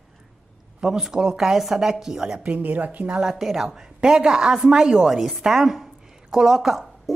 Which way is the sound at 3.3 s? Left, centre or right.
Centre.